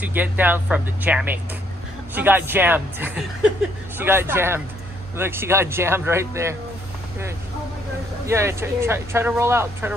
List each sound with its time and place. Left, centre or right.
0.0 s speech: centre
8.3 s speech: centre